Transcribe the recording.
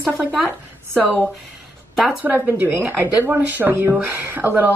Stuff like that. So that's what I've been doing. I did want to show you a little.